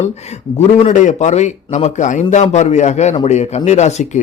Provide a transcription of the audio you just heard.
குருவினுடைய பார்வை நமக்கு ஐந்தாம் பார்வையாக நம்முடைய கன்னிராசிக்கு.